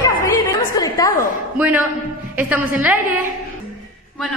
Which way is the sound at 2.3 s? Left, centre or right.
Centre.